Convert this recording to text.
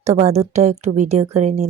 তো বাদুরটা একটু ভিডিও করে নিলাম।